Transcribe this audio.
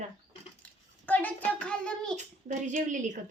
कडचं खाल्लं मी. घरी जेवलेली का?